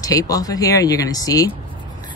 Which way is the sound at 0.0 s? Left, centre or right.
Centre.